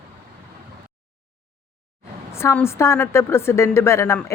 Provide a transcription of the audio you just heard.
സംസ്ഥാനത്ത് പ്രസിഡന്റ് ഭരണം.